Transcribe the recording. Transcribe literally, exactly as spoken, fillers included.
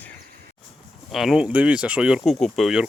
А ну, дивіться, що Юрку купив. Юрку.